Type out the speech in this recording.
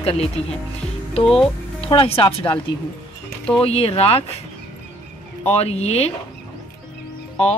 कर लेती हैं, तो थोड़ा हिसाब से डालती हूँ। तो ये राख और ये।